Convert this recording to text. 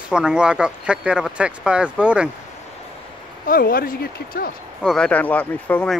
Just wondering why I got kicked out of a taxpayer's building. Oh, why did you get kicked out? Well, they don't like me filming.